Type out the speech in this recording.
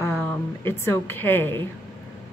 It's okay.